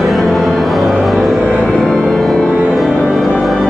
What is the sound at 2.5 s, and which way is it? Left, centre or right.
Music, right.